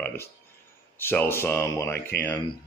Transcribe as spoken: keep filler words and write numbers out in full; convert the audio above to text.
Try to sell some when I can.